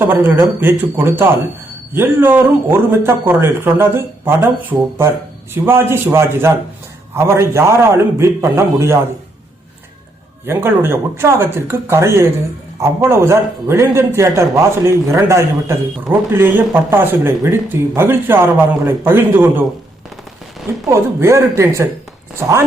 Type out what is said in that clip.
அவர்களிடம் பேச்சு கொடுத்தால் எல்லோரும் ஒருமித்த குரலில் சொன்னது, படம் சூப்பர், சிவாஜி சிவாஜி தான், அவரை யாராலும் பீட் பண்ண முடியாது. எங்களுடைய உற்சாகத்திற்கு கரையேது? அவ்வளவுதான். வெலிங்டன் தியேட்டர் வாசலில் இரண்டாகிவிட்டது. ரோட்டிலேயே பட்டாசுகளை வெடித்து மகிழ்ச்சி ஆரவாரங்களை பகிர்ந்து கொண்டோம். இப்போது வேறு டென்ஷன். சாமி.